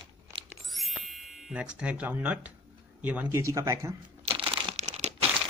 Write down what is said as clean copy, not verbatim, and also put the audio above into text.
Next है ground नट, ये 1 kg का पैक है।